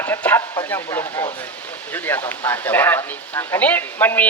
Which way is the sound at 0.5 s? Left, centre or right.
Centre.